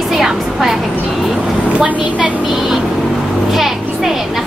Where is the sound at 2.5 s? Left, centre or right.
Centre.